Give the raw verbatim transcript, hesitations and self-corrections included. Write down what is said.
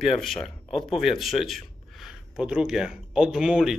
Pierwsze, odpowietrzyć. Po drugie, odmulić.